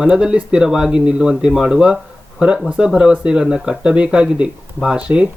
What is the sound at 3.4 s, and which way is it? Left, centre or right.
Speech, centre.